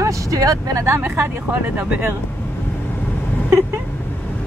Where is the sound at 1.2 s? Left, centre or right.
Right.